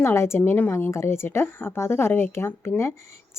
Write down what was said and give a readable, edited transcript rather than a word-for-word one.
നാളെ ചെമ്മീനും മാങ്ങയും കറി വെച്ചിട്ട് അപ്പോൾ അത് കറി വെക്കാം. പിന്നെ.